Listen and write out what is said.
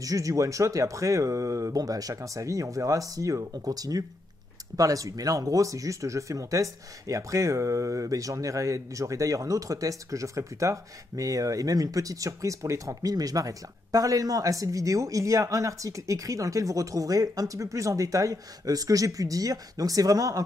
Juste du one shot et après, bon bah chacun sa vie et on verra si on continue par la suite. Mais là, en gros, c'est juste je fais mon test et après, j'aurai d'ailleurs un autre test que je ferai plus tard, mais et même une petite surprise pour les 30 000, mais je m'arrête là. Parallèlement à cette vidéo, il y a un article écrit dans lequel vous retrouverez un petit peu plus en détail ce que j'ai pu dire. Donc c'est vraiment un